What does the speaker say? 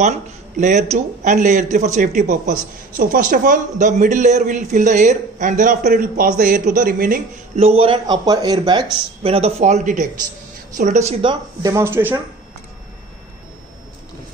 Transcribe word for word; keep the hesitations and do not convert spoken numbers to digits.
One, layer two and layer three for safety purpose. So first of all, the middle layer will fill the air, and then after it will pass the air to the remaining lower and upper airbags whenever the fault detects. So let us see the demonstration.